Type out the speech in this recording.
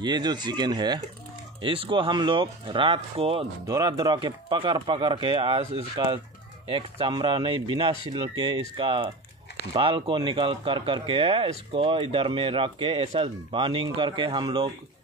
ये जो चिकन है इसको हम लोग रात को दौड़ा दौड़ा के पकड़ पकड़ के आज इसका एक चमड़ा नहीं बिना छिल के इसका बाल को निकाल कर करके इसको इधर में रख के ऐसा बर्निंग करके हम लोग।